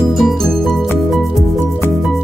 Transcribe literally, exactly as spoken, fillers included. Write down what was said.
(no speech)